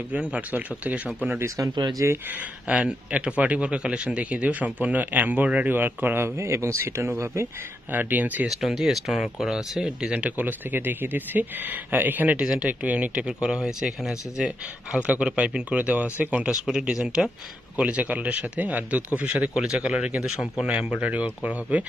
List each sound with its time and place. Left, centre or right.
0.1 s speech: right
1.4 s speech: right
2.7 s speech: centre
6.1 s speech: right
7.9 s speech: right
8.5 s speech: centre
10.3 s speech: right
12.4 s speech: centre
12.6 s speech: right
16.4 s speech: centre; by 19.0 s right
19.5 s speech: centre